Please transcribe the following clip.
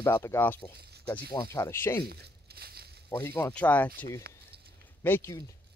About the gospel, because he's going to try to shame you, or he's going to try to make you